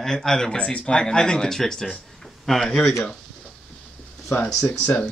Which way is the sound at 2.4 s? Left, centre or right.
Centre.